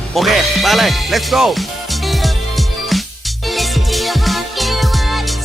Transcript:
โอเค มาเลย let's go. Listen to your heart, hear what.